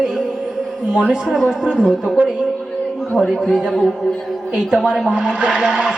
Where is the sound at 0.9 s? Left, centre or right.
Centre.